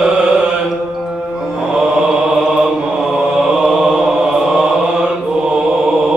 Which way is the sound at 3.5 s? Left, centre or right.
Centre.